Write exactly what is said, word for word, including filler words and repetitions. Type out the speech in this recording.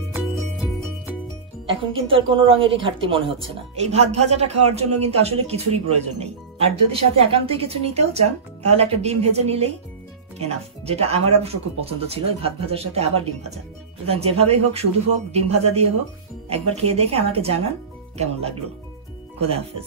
এখন কিন্তু আর কোনো রঙেরই ঘাটতি মনে হচ্ছে না। এই ভাত ভাজাটা খাওয়ার জন্য কিন্তু আসলে কিছুরই প্রয়োজন নেই। আর যদি সাথে একান্তই কিছু নিতেও চান তাহলে একটা ডিম ভেজে নিলেই এনাফ, যেটা আমার অবশ্য খুব পছন্দ ছিল, এই ভাত ভাজার সাথে আবার ডিম ভাজা। সুতরাং যেভাবেই হোক, শুধু হোক ডিম ভাজা দিয়ে হোক, একবার খেয়ে দেখে আমাকে জানান কেমন লাগলো। খোদা হাফেজ।